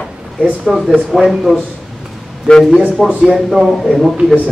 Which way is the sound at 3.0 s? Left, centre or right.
Centre.